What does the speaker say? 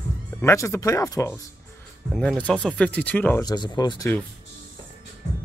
It matches the playoff 12s. And then it's also $52 as opposed to